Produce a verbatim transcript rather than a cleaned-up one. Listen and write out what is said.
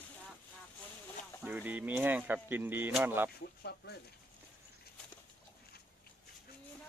อยู่ดีมีแห้งครับกินดีนอนหลับ ปุ๊บปั๊บเลย